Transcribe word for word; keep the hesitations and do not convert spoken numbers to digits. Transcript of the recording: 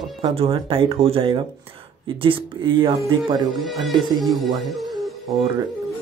आपका जो है टाइट हो जाएगा। जिस ये आप देख पा रहे होगे अंडे से ही हुआ है। और।